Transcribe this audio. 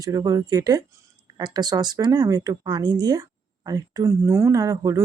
ছোটো করে কেটে একটা সসপ্যানে আমি একটু পানি দিয়ে আর একটু নুন আর হলুদ।